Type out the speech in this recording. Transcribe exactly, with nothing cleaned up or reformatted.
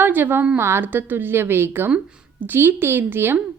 ಜವಂ ಮಾರುತತುಲ್ಯ ವೇಗಂ ಜಿತೇಂದ್ರಿಯಂ.